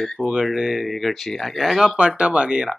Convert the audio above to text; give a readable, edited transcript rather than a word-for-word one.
புகழ், இகழ்ச்சி, ஏகப்பட்ட வகையறா.